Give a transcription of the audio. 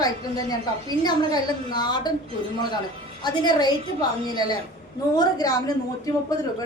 Item തന്നെയാണ് കേട്ടോ. പിന്നെ നമ്മുടെ കയ്യിൽ നാടൻ കുരുമുളകാണ്. അതിന്റെ റേറ്റ് പറഞ്ഞില്ലല്ലേ, 100 ഗ്രാമിന് 130 രൂപ.